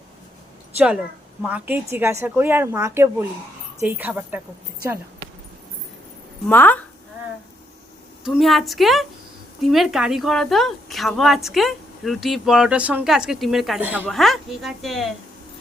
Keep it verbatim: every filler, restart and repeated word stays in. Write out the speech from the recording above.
চলো মাকেই জিজ্ঞাসা করি আর মাকে বলি যে এই খাবারটা করতে। চলো মা, তুমি আজকে ডিমের কারি করো তো, খাবো আজকে রুটি পরোটার সঙ্গে আজকে ডিমের কারি খাবো। হ্যাঁ ঠিক আছে।